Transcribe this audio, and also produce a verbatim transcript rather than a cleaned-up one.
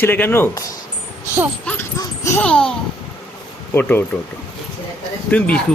ছিলে কেন? ওটো ওটো ওটো, তুমি।